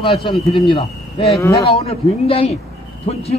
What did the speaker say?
말씀드립니다. 네, 제가 오늘 굉장히 존치.